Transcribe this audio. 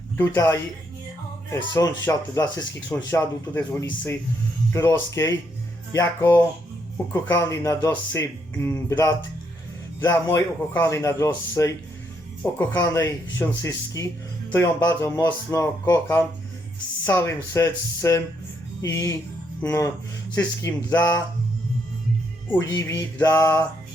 Tutaj sąsiad, dla wszystkich sąsiadów tutaj z ulicy Turowskiej, jako ukochany na drodze brat, dla mojej ukochanej na drodze, ukochanej siostry, to ją bardzo mocno kocham z całym sercem i no, wszystkim dla Oliwii, dla